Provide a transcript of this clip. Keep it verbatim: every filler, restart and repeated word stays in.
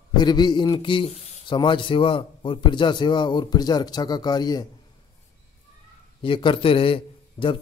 फिर भी इनकी समाज सेवा और प्रजा सेवा और प्रजा रक्षा का कार्य ये करते रहे। जब।